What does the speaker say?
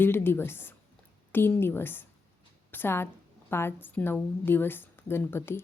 1.5 दिवस, 3 दिवस, 7, 5, 9 दिवस गणपती.